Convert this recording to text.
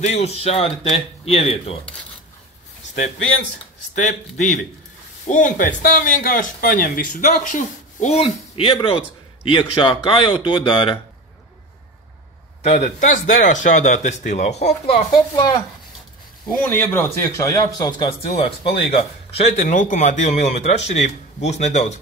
Divus šādi te ievieto. Step 1, step 2. Un pēc tam vienkārši paņem visu dakšu un iebrauc iekšā, kā jau to dara. Tātad tas darās šādā te stilā. Hoplā, hoplā. Un iebrauc iekšā, jāpasauc kāds cilvēks palīgā. Šeit ir 0,2 milimetru atšķirība, būs nedaudz.